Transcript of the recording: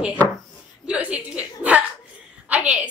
Okay. Duduk situ. Okay.